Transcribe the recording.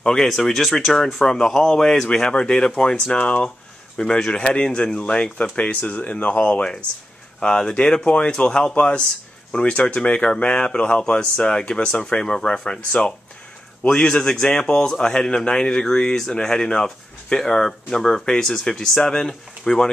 Okay, so we just returned from the hallways. We have our data points now. We measured headings and length of paces in the hallways. The data points will help us when we start to make our map. It'll help us give us some frame of reference. So we'll use as examples a heading of 90 degrees and a heading of our number of paces 57. We want to